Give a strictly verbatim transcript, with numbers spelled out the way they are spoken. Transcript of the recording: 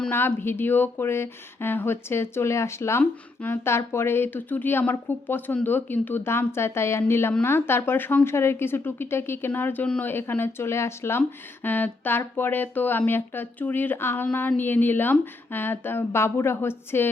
না, ভিডিও করে হচ্ছে চলে আসলাম। তারপরে এই তো চুড়ি আমার খুব পছন্দ, কিন্তু দাম চায় তাই আর নিলাম না। তারপরে সংসারের কিছু টুকিটাকি কেনার জন্য এখানে চলে আসলাম। তারপরে তো আমি একটা চুড়ির আলনা নিয়ে নিলাম। বাবুরা হচ্ছে।